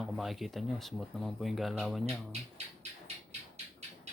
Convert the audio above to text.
Kung makikita nyo, smooth naman po yung galawan niya. Oh.